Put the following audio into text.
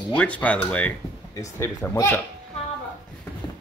Which, by the way, is table time. What's up?